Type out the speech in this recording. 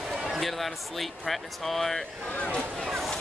Get a lot of sleep, practice hard.